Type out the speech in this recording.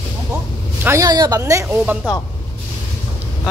뭐? 아니야, 맞네? 어, 많다.